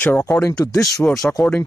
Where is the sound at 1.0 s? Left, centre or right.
Left.